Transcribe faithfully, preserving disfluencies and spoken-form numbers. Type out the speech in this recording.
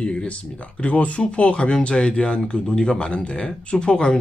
얘기를 했습니다. 그리고 슈퍼 감염자에 대한 그 논의가 많은데 슈퍼 감염